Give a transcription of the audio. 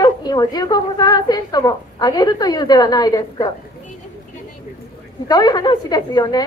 料金を15%も上げるというではないですか。ひどい話ですよね。